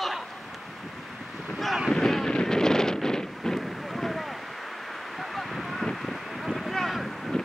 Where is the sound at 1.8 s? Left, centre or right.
Centre.